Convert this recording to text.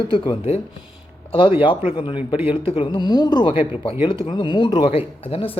எழுத்துக்கு வந்து அதாவது யாப்பிலக்கண நூலின்படி எழுத்துக்கள் வந்து மூன்று வகை பிரிப்பாங்க. எழுத்துக்கள் வந்து மூன்று வகை. அது என்ன சார்?